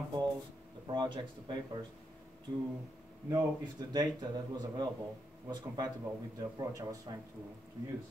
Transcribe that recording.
The projects, the papers, to know if the data that was available was compatible with the approach I was trying to use.